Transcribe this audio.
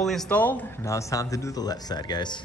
Fully installed. Now it's time to do the left side, guys.